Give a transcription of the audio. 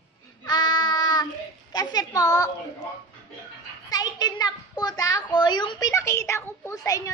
Kasi po, excited na po ako. Yung pinakita ko po sa inyo.